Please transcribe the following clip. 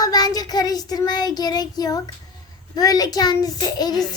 Bence karıştırmaya gerek yok. Böyle kendisi erisin.